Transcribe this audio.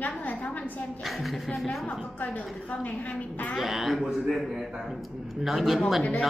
Nhóm hệ thống anh xem cho em, nếu mà có coi được thì coi ngày 28. Dạ. 11 giờ đêm ngày 28. Nó dính mình.